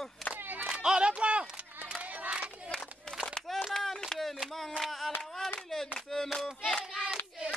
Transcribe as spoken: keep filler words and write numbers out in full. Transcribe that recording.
Ole po. Senani seni manga ala wali ledi seno.